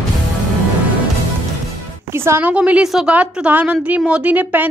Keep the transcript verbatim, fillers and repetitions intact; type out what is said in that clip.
किसानों को मिली सौगात, प्रधानमंत्री मोदी ने।